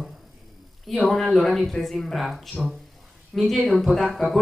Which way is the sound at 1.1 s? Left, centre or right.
Centre.